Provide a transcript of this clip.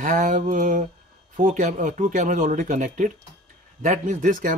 Have two cameras already connected. That means this camera.